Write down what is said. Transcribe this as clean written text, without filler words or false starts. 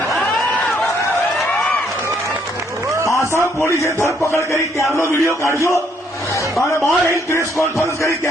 આસામ પોલીસે ધરપકડ કરી ત્યારનો વિડીયો કાઢજો અને બહાર આવીને પ્રેસ કોન્ફરન્સ કરી.